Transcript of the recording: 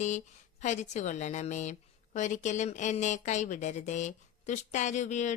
ഭരിച്ചുകൊള്ളണമേ. ഒരിക്കലും എന്നെ കൈവിടരുതേ. ദുഷ്ടാരൂപിയുടെ.